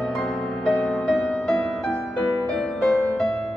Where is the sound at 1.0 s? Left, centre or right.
Left.